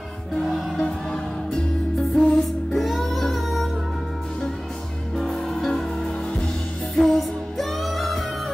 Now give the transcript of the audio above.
Fool's gold. Fool's gold.